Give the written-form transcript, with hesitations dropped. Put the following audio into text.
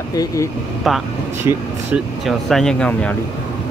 11877，经三线开往苗栗。